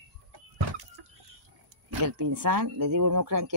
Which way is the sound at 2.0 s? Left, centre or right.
Right.